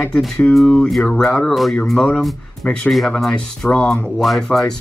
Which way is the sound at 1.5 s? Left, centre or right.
Centre.